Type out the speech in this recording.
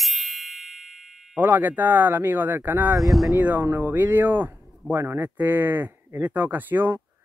Hola, ¿qué tal, amigos del canal? Bienvenidos a un nuevo vídeo. Bueno, en esta ocasión